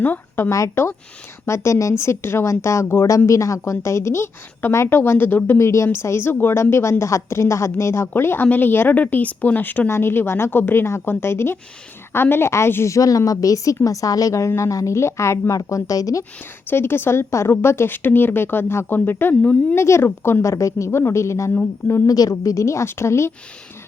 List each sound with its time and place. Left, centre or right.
0.0 s a woman's voice: left
0.5 s a woman's voice: left
5.5 s a woman's voice: left
16.6 s a woman's voice: left
19.7 s a woman's voice: left
20.4 s a woman's voice: left